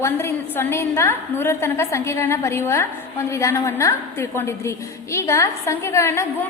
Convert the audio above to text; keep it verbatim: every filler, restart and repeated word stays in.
ಒಂದರಿಂದ ಸೊನ್ನೆಯಿಂದ ನೂರರ ತನಕ ಸಂಖ್ಯೆಗಳನ್ನ ಬರೆಯುವ ಒಂದು ವಿಧಾನವನ್ನ ತಿಳ್ಕೊಂಡಿದ್ರಿ. ಈಗ ಸಂಖ್ಯೆಗಳನ್ನ ಗುಂಪು.